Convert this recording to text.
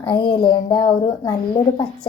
ആ ഇലേന്റെ ആ ഒരു നല്ലൊരു പച്ച.